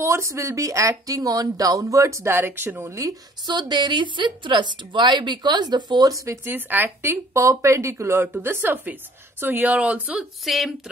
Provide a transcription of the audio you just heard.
Force will be acting on downwards direction only. So there is a thrust. Why? Because the force which is acting perpendicular to the surface. So here also same.